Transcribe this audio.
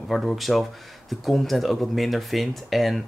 Waardoor ik zelf de content ook wat minder vind. En